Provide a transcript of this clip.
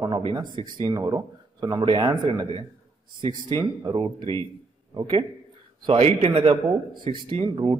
பண்ணோம் அப்படின்னா 16 வரும். ஸோ நம்மளுடைய ஆன்சர் என்னது? 16 √3. Okay, so height என்னது அப்போ? 16 ரூட்.